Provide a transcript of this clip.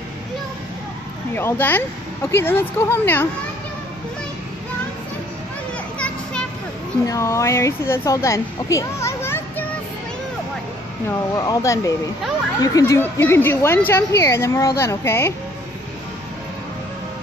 No. Are you all done? Okay, then let's go home now. No, I already said that's all done. Okay. No, I want to do a swing one. No, we're all done, baby. No, you can do one jump here and then we're all done, okay?